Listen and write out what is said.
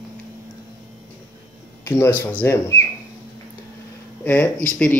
Que nós fazemos é experiência.